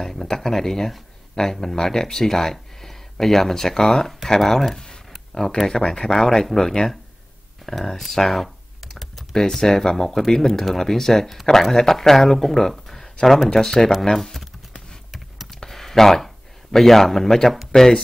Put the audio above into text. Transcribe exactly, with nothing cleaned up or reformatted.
Đây, mình tắt cái này đi nhé. Đây, mình mở đê ép xê lại. Bây giờ mình sẽ có khai báo nè. Ok, các bạn khai báo ở đây cũng được nhé. À, sao pê xê và một cái biến bình thường là biến C. Các bạn có thể tách ra luôn cũng được. Sau đó mình cho C bằng năm. Rồi, bây giờ mình mới cho P.